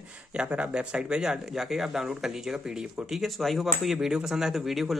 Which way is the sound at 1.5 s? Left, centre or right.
Centre.